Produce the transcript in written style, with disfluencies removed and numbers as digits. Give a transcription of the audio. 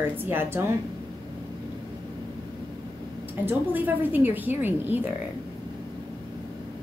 Yeah, don't believe everything you're hearing either.